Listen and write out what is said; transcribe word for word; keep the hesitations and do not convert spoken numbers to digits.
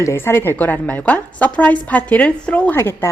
열네 살이 될 거라는 말과 surprise 파티를 throw 하겠다.